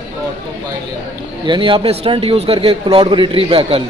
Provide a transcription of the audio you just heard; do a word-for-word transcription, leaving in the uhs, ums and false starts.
Clot को बाहर ले आते हैं। यानी आपने स्टंट यूज़ करके क्लॉट को रिट्रीव बैक कर।